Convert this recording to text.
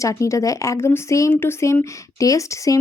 চাটনিটা দেয়, একদম same to same taste, same.